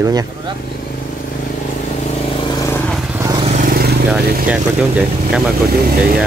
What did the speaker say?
Luôn nha. Rồi vậy nha cô chú anh chị, cảm ơn cô chú anh chị.